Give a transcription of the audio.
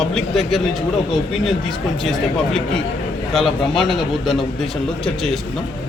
Public దగ్గర నుంచి కూడా ఒక ఒపీనియన్ తీసుకొని చేస్తే పబ్లిక్కి చాలా బ్రహ్మాండంగా పోద్దన్న ఉద్దేశంలో చర్చ చేసుకున్నాం.